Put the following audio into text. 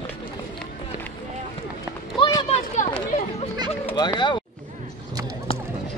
Moja beczka! Uwaga!